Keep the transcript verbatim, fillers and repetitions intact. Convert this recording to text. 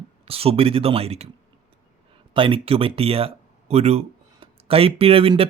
സുപരിചിതമായിരിക്കും. തനിക്കു പറ്റിയ ഒരു കൈപ്പിഴവിന്റെ.